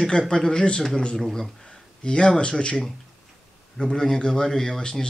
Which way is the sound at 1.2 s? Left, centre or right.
Centre.